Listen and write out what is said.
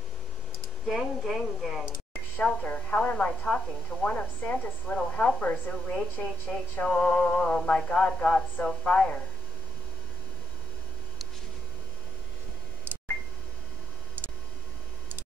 Gang gang gang. Shelter, how am I talking to one of Santa's little helpers? Ooh h h h o oh my god god so fire.